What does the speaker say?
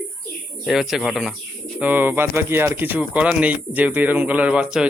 এই হচ্ছে ঘটনা। তো বাদ বাকি আর কিছু করার নেই, যেহেতু এরকম কালারের বাচ্চা।